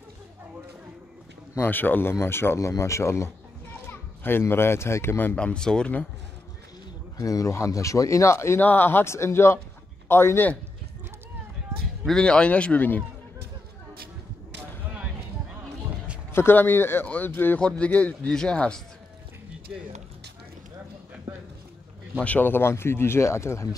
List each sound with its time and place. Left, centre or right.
1.6 s speech: left
3.9 s a child's voice: left
5.3 s speech: centre
7.2 s speech: left
8.5 s a man's voice: left
12.1 s speech: centre
16.3 s speech: left
17.6 s speech: centre
22.2 s speech: left